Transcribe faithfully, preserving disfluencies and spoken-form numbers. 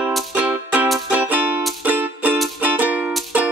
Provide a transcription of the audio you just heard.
(no speech)